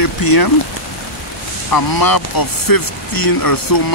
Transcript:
p.m., a mob of 15 or so.